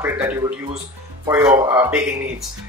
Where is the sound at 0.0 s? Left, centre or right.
Centre.